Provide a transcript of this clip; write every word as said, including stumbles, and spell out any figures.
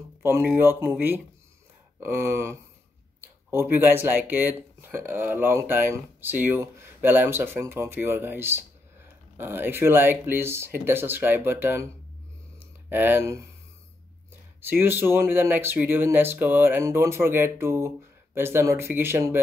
from New York movie. Uh, hope you guys like it. Uh, long time see you. Well, I'm suffering from fever, guys. Uh, if you like, please hit the subscribe button, and see you soon with the next video with next cover. And don't forget to press the notification bell.